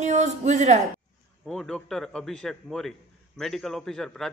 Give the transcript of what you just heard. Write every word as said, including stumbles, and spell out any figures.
News Gujarat. હું doctor Abhishek Mori, medical officer.